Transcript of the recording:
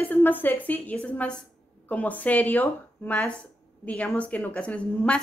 Este es más sexy y este es más como serio, más, digamos que en ocasiones más.